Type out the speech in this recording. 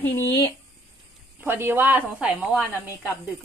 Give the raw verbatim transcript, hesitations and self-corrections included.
ทีนี้ พอดีว่าสงสัยเมื่อวานนะเมย์กลับดึก